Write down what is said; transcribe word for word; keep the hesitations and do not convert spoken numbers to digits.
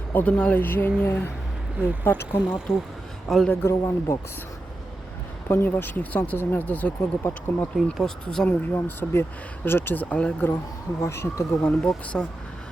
Odnalezienie y, paczkomatu Allegro One Box, ponieważ niechcący zamiast do zwykłego paczkomatu InPostu zamówiłam sobie rzeczy z Allegro, właśnie tego One Boxa.